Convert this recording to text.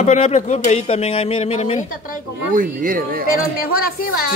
Pero no se preocupe, ahí también hay, mire, mire, mire. Ahorita traigo más. Uy, mire, ve. Pero mejor así va.